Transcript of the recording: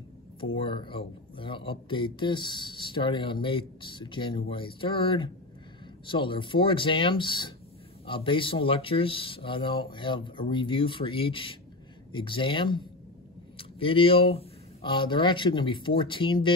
I'll update this starting on January 3rd. So there are 4 exams based on lectures. I now have a review for each exam video. There are actually going to be 14